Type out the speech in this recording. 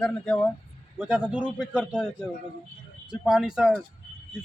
करण्यात यावा व त्याचा दुरुपयोग करतो याच्यामध्ये जे पाणी.